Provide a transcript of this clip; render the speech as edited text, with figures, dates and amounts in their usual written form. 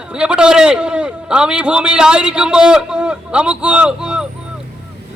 പ്രിയപ്പെട്ടവരെ, നാം ഈ ഭൂമിയിലായിരിക്കുമ്പോൾ നമുക്ക്.